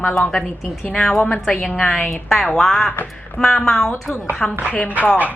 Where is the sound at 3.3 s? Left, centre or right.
Centre.